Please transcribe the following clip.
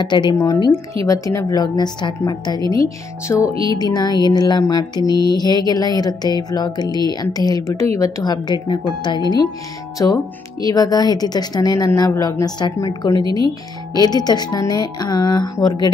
Saturday morning ಇವತ್ತಿನ ವ್ಲಾಗ್ನ start ಮಾಡ್ತಾಯಿದ್ದೀನಿ. ಸೊ ಈ ದಿನ ಏನೆಲ್ಲ ಮಾಡ್ತೀನಿ, ಹೇಗೆಲ್ಲ ಇರುತ್ತೆ ಈ ವ್ಲಾಗಲ್ಲಿ ಅಂತ ಹೇಳಿಬಿಟ್ಟು ಇವತ್ತು ಅಪ್ಡೇಟ್ನ ಕೊಡ್ತಾಯಿದ್ದೀನಿ. ಸೊ ಇವಾಗ ಎದ್ದಿದ ತಕ್ಷಣವೇ ನನ್ನ ವ್ಲಾಗ್ನ ಸ್ಟಾರ್ಟ್ ಮಾಡ್ಕೊಂಡಿದ್ದೀನಿ. ಎದ್ದಿದ ತಕ್ಷಣವೇ ಹೊರಗಡೆ.